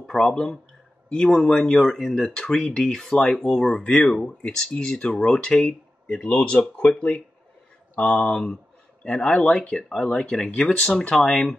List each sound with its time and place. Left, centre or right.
0.0 s speech: centre